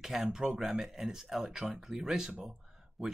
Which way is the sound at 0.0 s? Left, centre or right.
Centre.